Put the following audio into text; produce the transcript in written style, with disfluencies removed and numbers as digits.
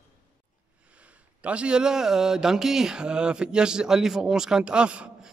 Daar is julle, dankie vir eers al die van ons kant af.